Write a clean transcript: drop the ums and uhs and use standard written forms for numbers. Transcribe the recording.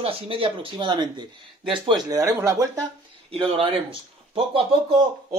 Horas y media aproximadamente. Después le daremos la vuelta y lo doraremos. Poco a poco.